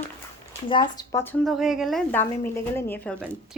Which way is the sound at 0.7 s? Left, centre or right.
Centre.